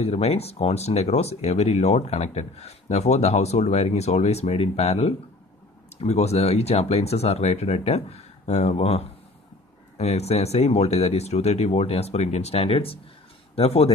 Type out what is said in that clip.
Remains constant across every load connected. Therefore, the household wiring is always made in parallel because each appliances are rated at same voltage, that is 230 volt as per Indian standards. Therefore, the